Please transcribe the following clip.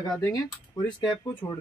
लगा देंगे और इस कैप को छोड़।